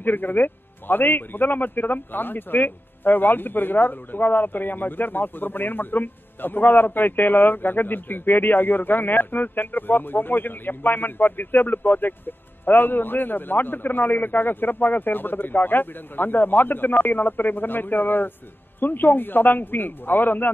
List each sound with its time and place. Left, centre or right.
0.0 s a man's voice: left